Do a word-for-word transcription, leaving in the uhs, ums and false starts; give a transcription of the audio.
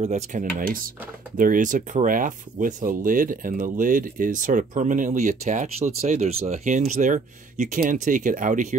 That's kind of nice. There is a carafe with a lid, and the lid is sort of permanently attached. Let's say there's a hinge there. You can take it out of here.